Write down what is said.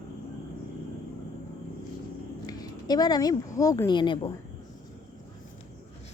এবার আমি ভোগ নিয়ে নেব।